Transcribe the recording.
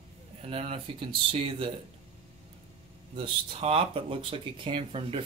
And I don't know if you can see that this top, it looks like it came from different.